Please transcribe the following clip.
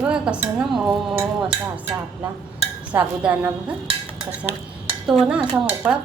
बघा कसं ना मऊ मऊ असा असा आपला साबुदाणा बघा कसा तो ना असा मोकळा.